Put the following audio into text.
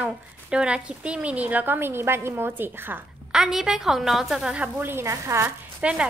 วโดนัทคิตตี้มินิแล้วก็mini bun อีโมจิค่ะ อันนี้เป็นของน้องจากจันทบุรีนะคะ เป็นแบบ